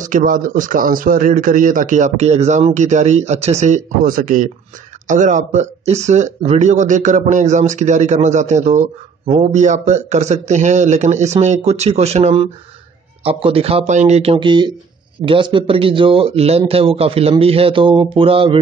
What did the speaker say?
उसके बाद उसका आंसर रीड करिए ताकि आपकी एग्ज़ाम की तैयारी अच्छे से हो सके। अगर आप इस वीडियो को देखकर अपने एग्ज़ाम्स की तैयारी करना चाहते हैं तो वो भी आप कर सकते हैं, लेकिन इसमें कुछ ही क्वेश्चन हम आपको दिखा पाएंगे क्योंकि गैस पेपर की जो लेंथ है वो काफ़ी लंबी है, तो वो पूरा।